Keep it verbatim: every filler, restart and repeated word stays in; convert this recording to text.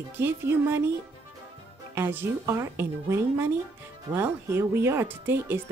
Give you money as you are in winning money? Well, here we are. Today is the